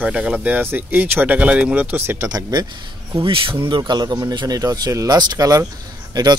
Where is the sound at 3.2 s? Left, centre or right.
Right.